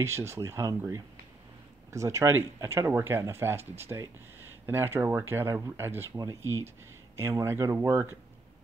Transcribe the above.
Voraciously hungry because I try to work out in a fasted state. Then after I work out, I just want to eat. And when I go to work,